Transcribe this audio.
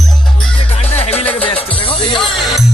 গানটা হেভি লাগে বেশ, দেখো।